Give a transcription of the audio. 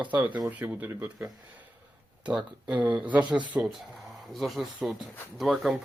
Поставити, вообще буде лебедка. Так, за 600. За 600. Два комплекта.